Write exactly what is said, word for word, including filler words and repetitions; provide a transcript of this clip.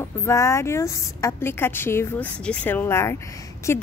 Vários aplicativos de celular que